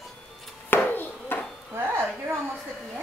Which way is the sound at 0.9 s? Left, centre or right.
Left.